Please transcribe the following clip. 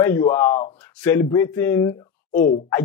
When you are celebrating, oh, I